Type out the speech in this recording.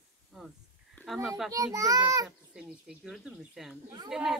Olsun. Ama bak ne güzel yaşattı seni işte, gördün mü sen? İstemez.